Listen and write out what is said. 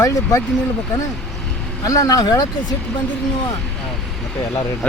ಹಳ್ಳಿ ಬಗ್ಗೆ ನಿಲ್ಬೇಕನ? ಅಲ್ಲ, ನಾವು ಹೇಳಕ್ಕೆ ಸಿಟ್ಟು ಬಂದಿರಿ ನೀವು. ಮತ್ತೆ ಎಲ್ಲ ರೇಟ್.